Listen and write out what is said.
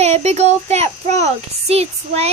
A big old fat frog. See its leg?